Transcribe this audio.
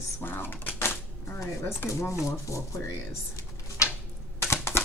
Wow. All right, let's get one more for Aquarius.